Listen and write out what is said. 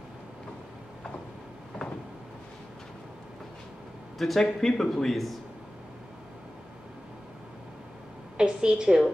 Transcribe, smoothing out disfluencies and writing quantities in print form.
Detect people, please. I see two.